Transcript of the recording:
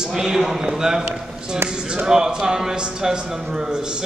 Speed on the left. So this is autonomous test number 6.